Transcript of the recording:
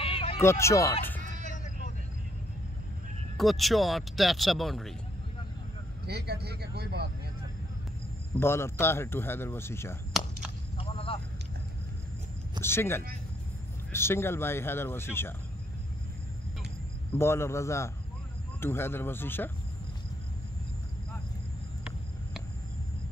Good shot. Good shot. That's a boundary. ठीक है, कोई बात नहीं। Bowler Tahir to Haider Wasi Shah. Single. Single by Haider Wasi Shah. Bowler Raza to Haider Wasi Shah.